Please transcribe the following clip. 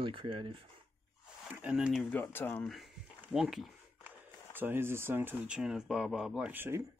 Really creative. And then you've got Wonky. So here's this song to the tune of Baa Baa Black Sheep.